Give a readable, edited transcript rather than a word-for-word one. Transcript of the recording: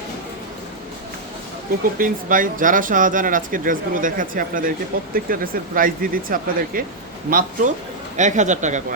Coco Prince by যারা শাহজাহানের আজকে ড্রেসগুলো দেখাচ্ছি আপনাদেরকে, প্রত্যেকটা ড্রেসের প্রাইস দিয়ে দিচ্ছে আপনাদেরকে মাত্র 1000 টাকা করে।